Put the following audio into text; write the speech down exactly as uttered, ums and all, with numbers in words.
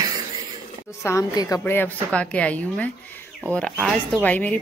तो शाम के कपड़े अब सुखा के आई हूँ मैं। और आज तो भाई मेरी।